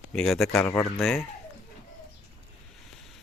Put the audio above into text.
మీకైతే కనపడుతుంది.